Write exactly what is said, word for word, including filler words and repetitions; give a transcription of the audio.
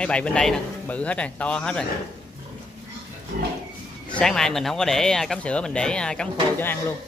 Mấy bầy bên đây nè, bự hết rồi, to hết rồi. Sáng nay mình không có để cắm sữa, mình để cắm khô cho nó ăn luôn.